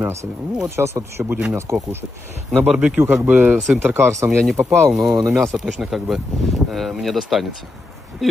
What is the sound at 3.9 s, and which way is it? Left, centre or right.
Speech, right.